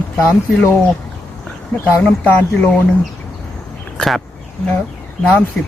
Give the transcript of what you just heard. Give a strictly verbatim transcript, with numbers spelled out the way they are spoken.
สามกิโล กากน้ำตาลกิโลหนึ่ง ครับ นะน้ำสิบ